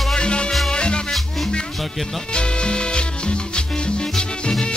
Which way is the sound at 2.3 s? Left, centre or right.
Left.